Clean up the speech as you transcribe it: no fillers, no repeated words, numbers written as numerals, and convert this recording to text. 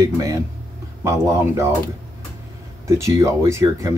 Big man, my long dog that you always hear coming.